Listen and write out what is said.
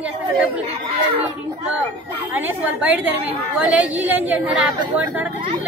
చేస్తారు డబ్బులు గిబ్బులు వీడి ఇంట్లో అనేసి వాళ్ళు బయట తరిమే వాళ్ళే వీళ్ళు ఏం చేసినారు, ఆ వాడి తడక.